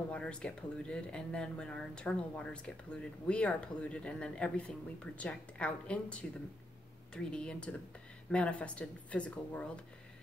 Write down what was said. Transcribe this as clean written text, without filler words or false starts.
Waters get polluted, and then when our internal waters get polluted, we are polluted, and then everything we project out into the 3D, into the manifested physical world,